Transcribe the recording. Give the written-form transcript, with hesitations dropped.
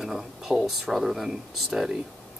In a pulse rather than steady.